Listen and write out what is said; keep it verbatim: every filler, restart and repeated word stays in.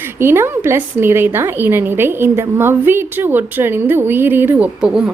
இனம் ப்ளஸ் நிறை தான் இனநிறை. இந்த மவ்வீற்று ஒற்றணிந்து உயிரீறு ஒப்பவும்.